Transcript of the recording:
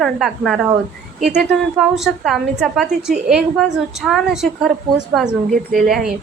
टाकणार आहोत. इथे तुम्ही पाहू शकता, मी चपातीची एक बाजू छान अशी खरपूस भाजून घेतलेली आहे.